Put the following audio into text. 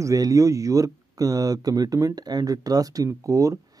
Value your commitment and trust in Core.